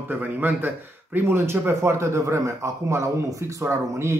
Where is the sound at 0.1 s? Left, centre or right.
Right.